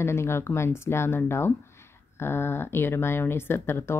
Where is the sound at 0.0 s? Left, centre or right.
Left.